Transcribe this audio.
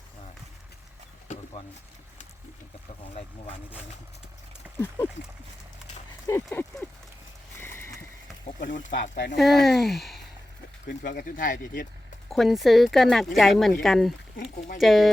ว่า อวยพร ให้กับเจ้าของไร่เมื่อวานนี้ด้วยนะ ผมก็รุดปากไปเนาะ เอ้ย คืนเผือกกันทุกท้ายที่ทิศ คนซื้อก็หนักใจเหมือนกัน คงไม่ เจอ